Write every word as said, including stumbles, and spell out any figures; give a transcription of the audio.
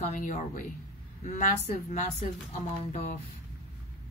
Coming your way. Massive, massive amount of